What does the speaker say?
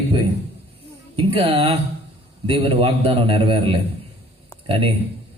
అయిపోయింది. ఇంకా దేవుని వాగ్దానం నెరవేరలేదు. కానీ